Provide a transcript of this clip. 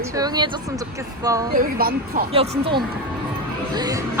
조용히 해줬으면 좋겠어. 야, 여기 많다. 야, 진짜 많다.